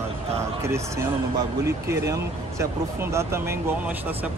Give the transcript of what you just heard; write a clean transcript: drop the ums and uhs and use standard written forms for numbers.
Tá crescendo no bagulho e querendo se aprofundar também, igual nós tá se